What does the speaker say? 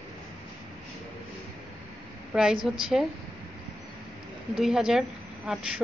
Price হচ্ছে 2800।